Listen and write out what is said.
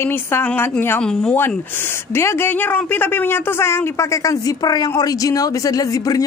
Ini sangat nyaman. Dia gayanya rompi tapi menyatu sayang, dipakaikan zipper yang original, bisa dilihat zippernya.